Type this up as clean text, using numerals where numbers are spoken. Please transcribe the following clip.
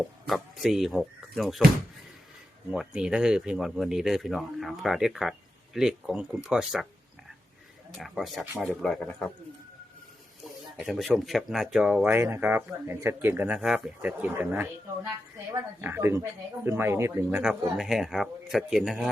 กับ 46พี่น้องส้ม งวดนี้เด้อพี่งวดนี้เด้อพี่น้องห้ามพลาดเด็ดขาดเลขของคุณพ่อศักดิ์ พ่อศักดิ์มาเรียบร้อยกันนะครับ ให้ท่านผู้ชมแคปหน้าจอไว้นะครับเห็นชัดเจนกันนะครับเนี่ยชัดเจนกันนะ ดึงขึ้นมาอีกนิดหนึ่งนะครับ ผมไม่แห้งครับ ชัดเจนนะครับ